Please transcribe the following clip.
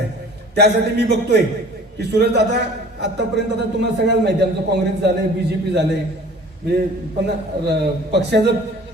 त्यासाठी मी बघतोय की सूरज दादा आतापर्यंत, आता तुम्हाला सगळ्याला माहिती आहे, आमचं काँग्रेस झालंय, बीजेपी झालंय, म्हणजे पण पक्षाचं.